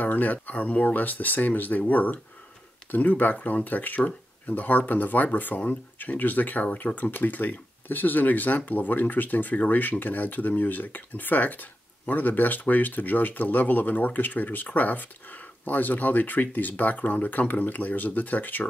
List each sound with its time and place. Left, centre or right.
0.0 s speech: left